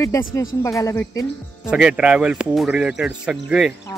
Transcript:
Destination बघायला भेटतील. सगळे travel, food related सगळे.